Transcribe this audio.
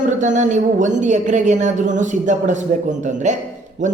ಅಮೃತನ ನೀವು 1 ಎಕರೆಗೆ ಏನಾದ್ರೂ ಸಿದ್ಧಪಡಿಸ್ಬೇಕು ಅಂತಂದರೆ.